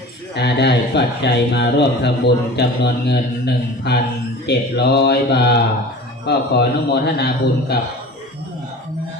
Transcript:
ได้ปัจจัยมาร่วมทำบุญจำนวนเงิน 1,700 บาท ก็ขออนุโมทนาบุญกับ